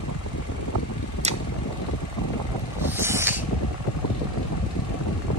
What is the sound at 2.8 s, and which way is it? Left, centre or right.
Boat, centre.